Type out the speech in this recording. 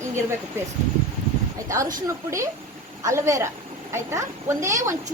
ಹಿಂಗಿರಬೇಕು paste, ಆಯಿತಾ? ಅರಿಶಿನ ಪುಡಿ, ಅಲೋವೆರಾ, ಆಯಿತಾ? ಒಂದೇ ಒಂದು.